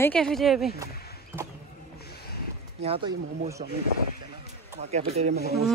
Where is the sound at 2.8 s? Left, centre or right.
Centre.